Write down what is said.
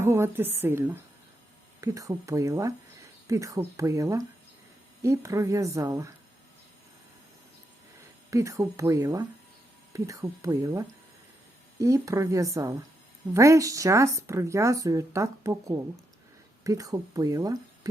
Сильно. Підхопила, підхопила і пров'язала. Підхопила, підхопила і пров'язала. Весь час пров'язую так по колу. Підхопила.